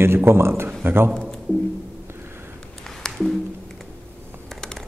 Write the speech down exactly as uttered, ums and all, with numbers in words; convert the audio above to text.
De comando, legal?